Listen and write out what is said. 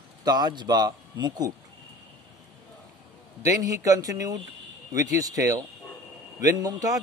তাজ বা মুকুট। Then he continued with his tale. When Mumtaz